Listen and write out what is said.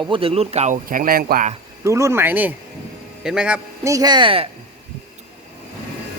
พูดถึงรุ่นเก่าแข็งแรงกว่า ดูรุ่นใหม่นี่ เห็นไหมครับ นี่แค่